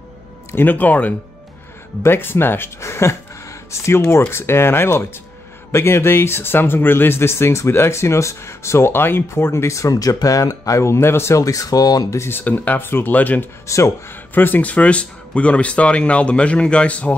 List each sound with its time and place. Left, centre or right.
0.5 s speech: left
2.0 s speech: left
2.8 s a sound: left
3.8 s speech: left
11.4 s speech: left
12.1 s speech: left
13.7 s speech: left
14.3 s speech: left